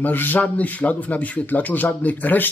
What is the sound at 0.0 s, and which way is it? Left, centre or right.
Speech, left.